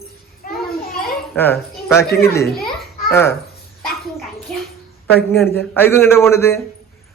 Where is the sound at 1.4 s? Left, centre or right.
Centre.